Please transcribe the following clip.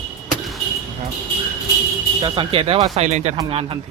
นะครับ จะสังเกตได้ว่าไซเรนจะทำงานทันที